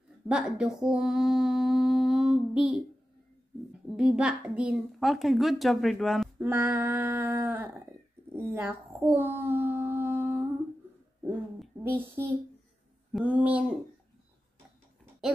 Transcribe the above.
Ba'duhum bi ba'din. Okay, good job, Ridwan. Ma lahum bihi min.